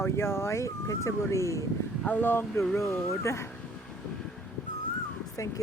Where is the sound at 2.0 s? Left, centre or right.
Left.